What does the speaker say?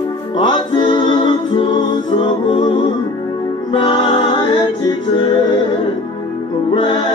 Ọtụtụ nsogbu na echiche.